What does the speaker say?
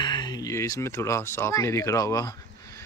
ये इसमें थोड़ा साफ नहीं दिख रहा होगा।